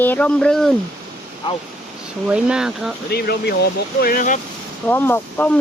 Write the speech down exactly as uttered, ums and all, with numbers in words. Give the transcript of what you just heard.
ร่มรื่น เอา สวยมากครับ วันนี้เรามีห่อหมกด้วยนะครับ หัวหมกก็